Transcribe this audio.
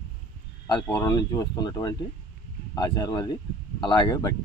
అది పూర్వం నుంచి వస్తున్నటువంటి ఆచారం అది. అలాగే.